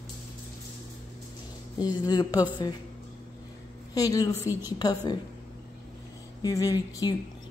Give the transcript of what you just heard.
Here's a little puffer. Hey, little Fiji puffer. You're very cute.